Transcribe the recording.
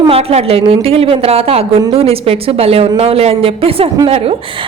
మాట్లాడలేను. ఇంటికి వెళ్ళిపోయిన తర్వాత ఆ గుండు నీ స్పెట్స్ భలే ఉన్నావులే అని చెప్పేసి అన్నారు.